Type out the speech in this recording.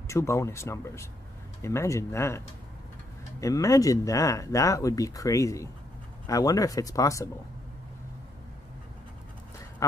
Two bonus numbers. Imagine that. Imagine that. That would be crazy. I wonder if it's possible. I